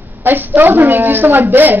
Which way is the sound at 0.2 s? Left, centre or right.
Right.